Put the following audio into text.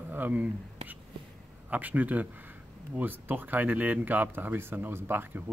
Abschnitte, wo es doch keine Läden gab, da habe ich es dann aus dem Bach geholt.